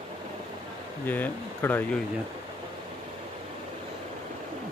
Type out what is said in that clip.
ये कढ़ाई हुई है।